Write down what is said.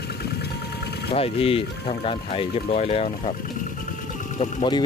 ไร่ที่ทำการไถเรียบร้อยแล้วนะครับ บริเว